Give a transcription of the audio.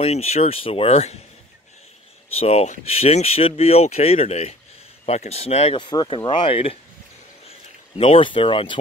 Clean shirts to wear. So things should be okay today. If I can snag a frickin' ride north there on